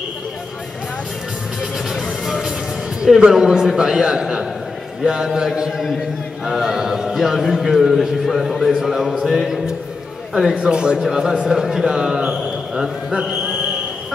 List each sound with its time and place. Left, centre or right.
2.0 s music: centre
3.2 s a man's voice: centre